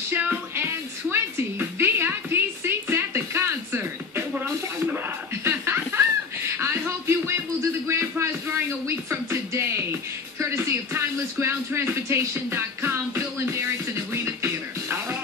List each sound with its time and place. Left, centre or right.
0.1 s music: right
4.8 s laughter: right
10.4 s a sound: right